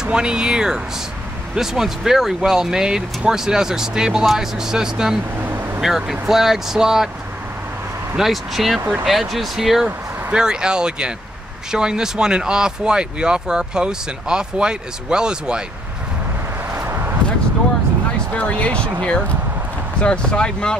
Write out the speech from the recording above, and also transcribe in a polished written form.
20 years. This one's very well made. Of course, it has our stabilizer system, American flag slot, nice chamfered edges here, very elegant. Showing this one in off-white. We offer our posts in off-white as well as white. Next door is a nice variation here. It's our side mount.